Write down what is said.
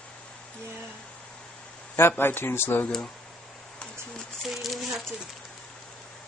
Yeah. Yep, iTunes logo. iTunes. So you didn't have to.